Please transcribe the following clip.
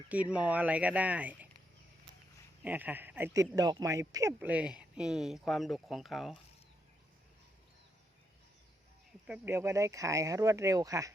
กินมออะไรก็ได้ เนี่ยค่ะ ไอติดดอกใหม่เพียบเลย นี่ความดกของเขา แป๊บเดียวก็ได้ขายค่ะรวดเร็วค่ะ